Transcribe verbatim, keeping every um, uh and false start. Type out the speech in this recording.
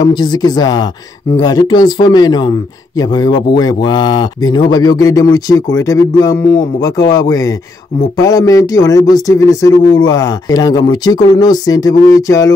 Mu kizikiza ng'ate transformer eno yabaweebwa buweebwa. Bino babyogeredde mu lukiiko lwetabiddwamu omubaka waabwe mu Paalamenti, Honorable Stephen Sserubuulwa, era nga mu lukiiko luno ssentebe w'ekyalo.